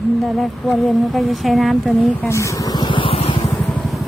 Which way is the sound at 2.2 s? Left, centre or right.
Left.